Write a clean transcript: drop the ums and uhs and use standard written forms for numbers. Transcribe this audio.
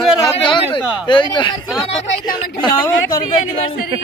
आप जानते एक ना।